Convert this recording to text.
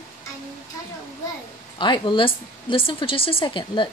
All right, well, let's listen for just a second. Let